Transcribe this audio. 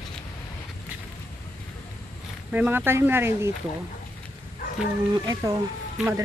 May mga tanim na rin dito. Yung ito, Madre.